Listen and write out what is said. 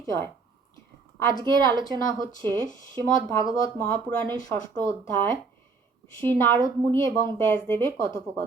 জয়। আজকের আলোচনা হচ্ছে শ্রীমদ্ ভাগবত মহাপুরাণের ষষ্ঠ অধ্যায়, শ্রী নারদ মুনি এবং ব্যাসদেবের কথোপকথন।